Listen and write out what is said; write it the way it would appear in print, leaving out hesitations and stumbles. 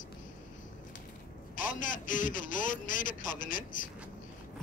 On that day, the Lord made a covenant.